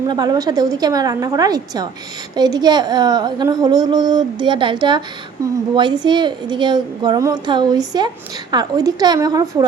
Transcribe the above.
তোমরা ভালোবাসা দেও দিকে আমার রান্না করার ইচ্ছা হয়। তো এদিকে এখানে হলুদ হলুদ দিয়া ডালটা বয়াই দিছি, এদিকে গরমও হইছে। আর ওই দিকটায় আমি এখন।